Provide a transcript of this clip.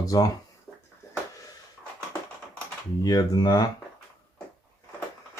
Bardzo. Jedna.